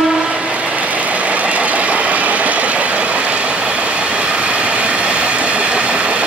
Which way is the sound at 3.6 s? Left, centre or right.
Right.